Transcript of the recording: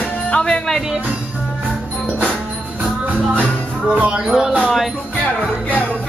เอาเพลงอะไรดี บัวลอย บัวลอย ลูกแก้วลูกแก้วลูก